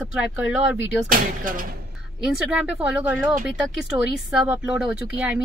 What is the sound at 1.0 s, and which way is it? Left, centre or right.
Speech, right.